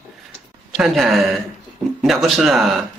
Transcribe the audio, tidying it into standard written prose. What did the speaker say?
灿灿，你咋不吃啊？